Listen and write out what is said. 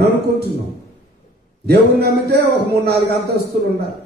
అనుకుంటున్నాం. దేవుణ్ణి నమ్మితే ఒక 3-4 అంతస్తులు ఉండాలి.